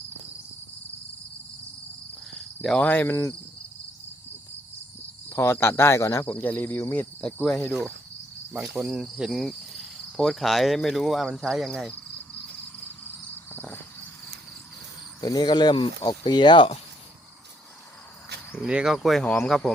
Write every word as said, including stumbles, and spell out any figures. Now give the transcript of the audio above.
เดี๋ยวให้มัน พอตัดได้ก่อนนะ ผมจะรีวิวมีดตัดกล้วยให้ดู บางคนเห็น โพสต์ขายไม่รู้ว่ามันใช้ยังไง ตัวนี้ก็เริ่มออกปีแล้ว นี้ก็กล้วยหอมครับผม